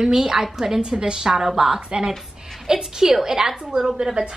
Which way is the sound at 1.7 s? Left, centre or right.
Right.